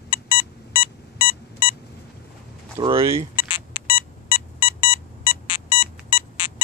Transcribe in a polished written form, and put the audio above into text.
3.